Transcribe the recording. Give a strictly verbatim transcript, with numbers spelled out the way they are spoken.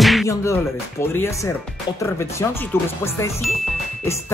Un millón de dólares, ¿podría ser otra repetición? Si tu respuesta es sí, está.